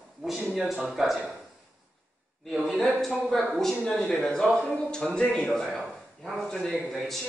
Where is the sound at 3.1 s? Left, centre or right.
Left.